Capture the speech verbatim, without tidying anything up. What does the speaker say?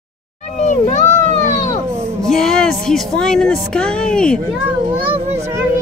Yes, he's flying in the sky.